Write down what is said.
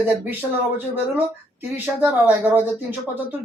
2020 সালের অবচয় বেরোলো 30,000 আর 11,375।